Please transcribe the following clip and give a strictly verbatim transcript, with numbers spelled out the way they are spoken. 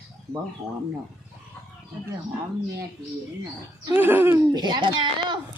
บ่หอมเนาะ มันหอมแม่ตีนั่นน่ะ จับยาเร็ว